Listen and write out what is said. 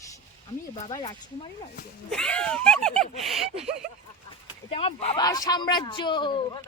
আমি বাবা রাজকুমারী নয়, এটা আমার বাবার সাম্রাজ্য।